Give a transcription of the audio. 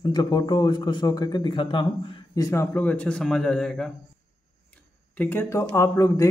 मतलब फ़ोटो उसको शो करके दिखाता हूँ, जिसमें आप लोग अच्छे समझ आ जाएगा। ठीक है, तो आप लोग देख।